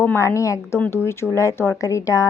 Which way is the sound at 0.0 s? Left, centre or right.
Left.